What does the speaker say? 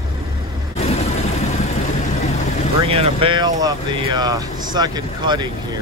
Bring in a bale of the second cutting here.